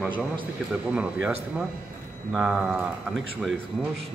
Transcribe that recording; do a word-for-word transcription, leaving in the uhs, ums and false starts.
Ετοιμαζόμαστε και το επόμενο διάστημα να ανοίξουμε ρυθμούς.